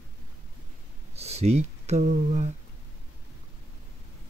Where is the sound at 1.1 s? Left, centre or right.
Right.